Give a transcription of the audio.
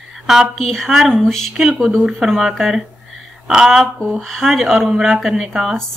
आपकी हर मुश्किल को दूर फरमाकर आपको हज और उम्रा करने का।